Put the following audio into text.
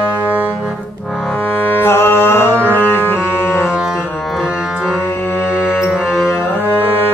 تھاؤ نہیں تدھ جیہا۔